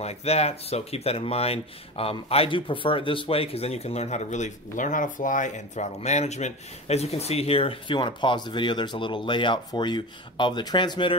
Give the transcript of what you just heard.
Like that, so keep that in mind. I do prefer it this way because then you can learn how to really learn how to fly and throttle management. As you can see here, if you want to pause the video, there's a little layout for you of the transmitter.